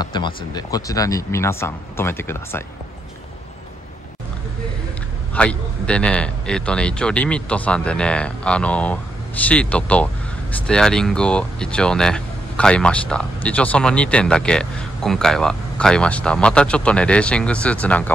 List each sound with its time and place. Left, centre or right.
0.0 s speech: centre
5.3 s speech: centre